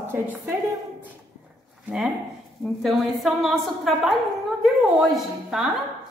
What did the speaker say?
Que é diferente, né? Então, esse é o nosso trabalhinho de hoje, tá?